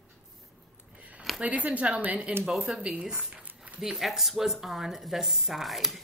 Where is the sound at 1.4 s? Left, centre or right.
Right.